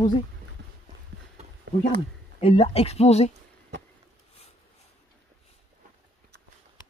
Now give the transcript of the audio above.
Regarde, elle l'a explosé.